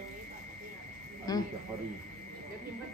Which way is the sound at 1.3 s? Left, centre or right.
Centre.